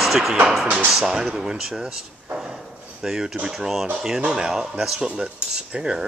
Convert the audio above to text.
Sticking out from the side of the windchest. They are to be drawn in and out, and that's what lets air